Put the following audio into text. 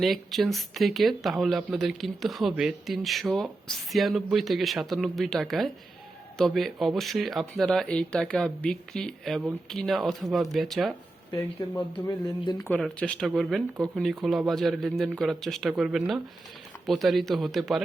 Exchange থেকে, তাহলে আপনাদের কিনতে হবে 396 থেকে 97 টাকায়। তবে অবশ্যই আপনারা এই টাকা বিক্রি এবং কিনা অথবা বেচা ব্যাংকের মাধ্যমে লেনদেন করার চেষ্টা করবেন। কখনই খোলা বাজারে লেনদেন করার চেষ্টা করবেন না, প্রতারিত হতে পারেন।